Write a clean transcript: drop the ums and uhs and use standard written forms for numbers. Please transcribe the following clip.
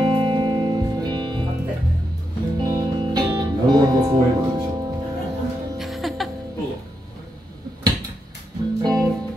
Now and Forever でしょ。どうぞ。